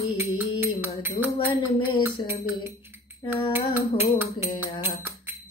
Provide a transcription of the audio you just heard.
मधुबन में सवेरा हो गया।